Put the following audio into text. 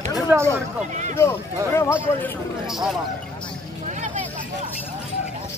இருந்தாலும் இதோ ஒரே வாக்குவாதம். ஆமா.